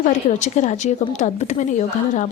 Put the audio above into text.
వారికి రుచిక రాజయోగంతో అద్భుతమైన యోగాలు.